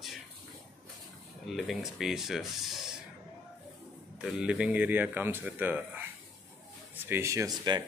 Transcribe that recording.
Living spaces. The living area comes with a spacious deck.